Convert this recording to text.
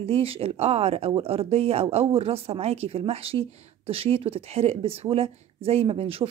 ليش القعر أو الأرضية أو أول رصة معاكي في المحشي تشيط وتتحرق بسهولة زي ما بنشوف.